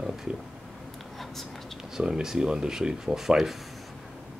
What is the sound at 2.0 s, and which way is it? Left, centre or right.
Speech, centre.